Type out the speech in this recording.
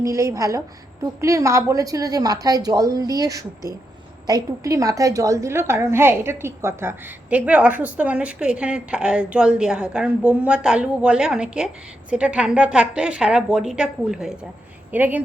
নিলেই ভালো। টুকলির মা বলেছিল যে মাথায় জল দিয়ে শুতে, তাই টুকলি মাথায় জল দিল। কারণ হ্যাঁ, এটা ঠিক কথা, দেখবে অসুস্থ মানুষকে এখানে জল দেওয়া হয়, কারণ বোম্বা তালু বলে অনেকে, সেটা ঠান্ডা থাকলে সারা বডিটা কুল হয়ে যায়। এটা কিন্তু।